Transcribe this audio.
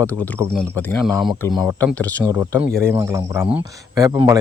பார்த்து கொடுத்துருக்கோம் அப்படின்னு வந்து பார்த்திங்கன்னா, நாமக்கல் மாவட்டம் திருச்செங்கோடு வட்டம் இறைமங்கலம் கிராமம் வேப்பம்பாளையம்.